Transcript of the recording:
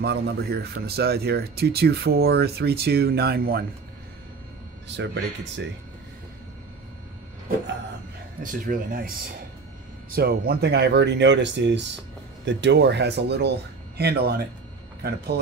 Model number here from the side here, 2243291, so everybody can see. This is really nice. So one thing I've already noticed is the door has a little handle on it. Kind of pull